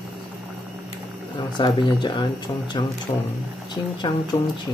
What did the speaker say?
Ang sabi niya dyan, Chong Chang Chong. Ching Chang Chong Ching.